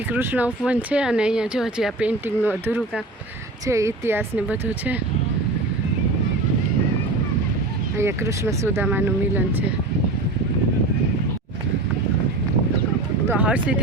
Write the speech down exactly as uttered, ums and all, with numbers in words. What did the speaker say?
કૃષ્ણ ઉપવન છે અને અહીંયા જો હજી આ પેઇન્ટિંગનું અધૂરું કામ છે, ઇતિહાસ ને બધું છે. અહીંયા કૃષ્ણ સુદામાનું મિલન છે. તો હર્ષિત.